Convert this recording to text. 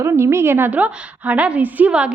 ನಿಮಗೇನಾದರೂ ಹಣ ರಿಸೀವ್.